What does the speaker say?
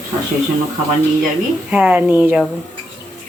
শাশুড়ির জন্য খাবার নিয়ে যাবি? হ্যাঁ, নিয়ে যাব।